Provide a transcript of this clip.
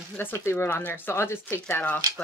That's what they wrote on there. So I'll just take that off.